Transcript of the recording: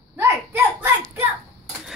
3, 2, 1, go!